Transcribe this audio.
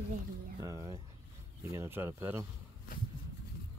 Video. All right. You gonna try to pet him?